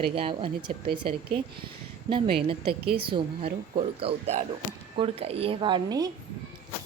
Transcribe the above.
పెరిగావు అని చెప్పేసరికి నా మేనత్తకి సుమారు కొడుకు అవుతాడు. కొడుకు అయ్యేవాడిని.